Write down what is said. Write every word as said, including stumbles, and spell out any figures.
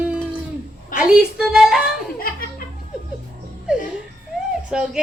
Alisto na lang! So,